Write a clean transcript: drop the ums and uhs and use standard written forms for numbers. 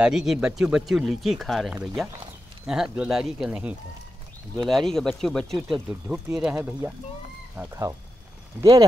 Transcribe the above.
दुलारी की बच्चू बच्चू लीची खा रहे हैं भैया। हाँ, दुलारी के नहीं है, दुलारी के बच्चू बच्चू तो दूध पी रहे हैं भैया। हाँ खाओ, दे रहे।